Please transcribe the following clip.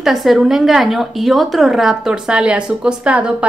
Resulta ser un engaño y otro raptor sale a su costado.